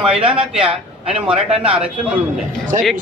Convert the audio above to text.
मैदानात या आणि मराठ्यांना आरक्षण मिळवून द्या. एक.